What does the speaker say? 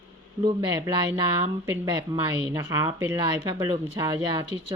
รูปแบบลายน้ำเป็นแบบใหม่นะคะ เป็นลายพระบรมฉายาธิส